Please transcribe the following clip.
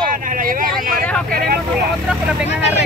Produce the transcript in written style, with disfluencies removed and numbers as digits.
Por eso queremos nosotros que los vengan a arreglar.